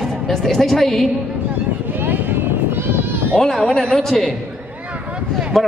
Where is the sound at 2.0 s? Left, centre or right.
Right.